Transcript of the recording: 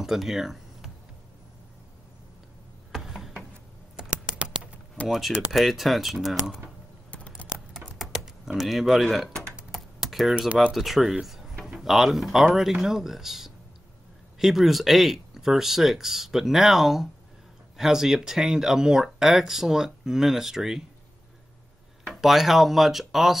Something here. I want you to pay attention now. I mean, anybody that cares about the truth ought to already know this. Hebrews 8, verse 6. But now has he obtained a more excellent ministry, by how much also